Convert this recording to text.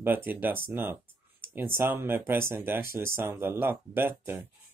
But it does not. In some pressing they actually sound a lot better.